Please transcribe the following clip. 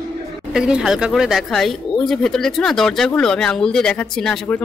একটা জিনিস হালকা করে দেখাই, ওই যে ভেতরে দেখছো না দরজাগুলো, আমি আঙ্গুল দিয়ে দেখাচ্ছি না, আশা করি।